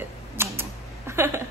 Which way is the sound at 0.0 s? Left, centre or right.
Centre.